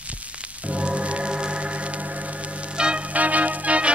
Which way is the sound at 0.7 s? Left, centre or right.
Right.